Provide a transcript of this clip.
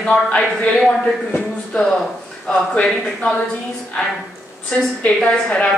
I really wanted to use the querying technologies, and since data is hierarchical,